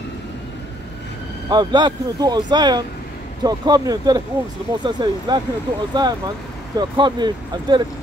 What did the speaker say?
I've likened the daughter of Zion to a comely and delicate woman. So the Most High said he's likened the daughter of Zion, man, to a comely and delicate.